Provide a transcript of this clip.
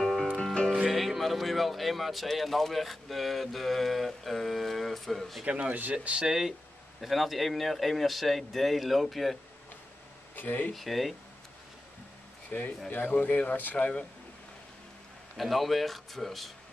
G, maar dan moet je wel E maat C en dan weer de verse. Ik heb nou C, vanaf die E mineur, E mineur, C, D, loopje. G. G. G, ja, gewoon G erachter schrijven. En dan weer verse.